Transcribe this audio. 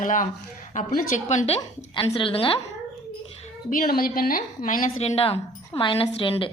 அப்படின்னு செக் பண்ணிட்டு ஆன்சர் எழுதுங்க. பினோட மதிப்பு என்ன? -2ஆ? -2.